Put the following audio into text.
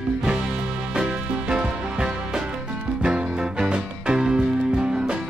(no speech)